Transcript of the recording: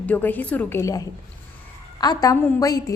उद्योगही सुरू केले आहेत. आता मुंबईतील.